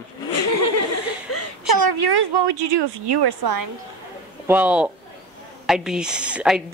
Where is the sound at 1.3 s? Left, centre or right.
Left.